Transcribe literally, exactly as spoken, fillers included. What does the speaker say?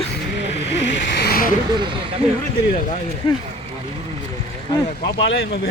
இவரும் தெரியுதா? கோபாலே.